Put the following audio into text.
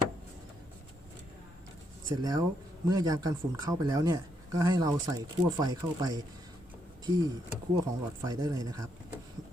เสร็จแล้วเมื่อยางกันฝุ่นเข้าไปแล้วเนี่ยก็ให้เราใส่ขั้วไฟเข้าไป ที่ขั้วของหลอดไฟได้เลยนะครับ